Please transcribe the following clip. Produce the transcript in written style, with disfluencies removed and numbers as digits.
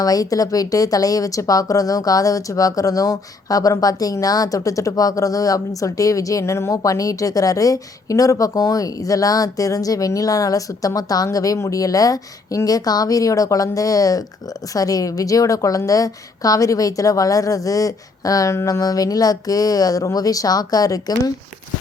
வயிற்றுல போயிட்டு தலையை வச்சு பார்க்குறதும் காதை வச்சு பார்க்குறதும் அப்புறம் பார்த்தீங்கன்னா தொட்டு தொட்டு பார்க்குறதும் அப்படின்னு சொல்லிட்டு விஜய் என்னென்னமோ பண்ணிகிட்டு இருக்கிறாரு. இன்னொரு பக்கம் இதெல்லாம் தெரிஞ்ச வெண்ணிலானால் சுத்தமாக தாங்கவே முடியலை. இங்கே காவேரியோட குழந்த, சாரி விஜயோட குழந்த காவேரி வயிற்றுல வளர்றது நம்ம வெண்ணிலாவுக்கு அது ரொம்பவே ஷாக்காக இருக்குது.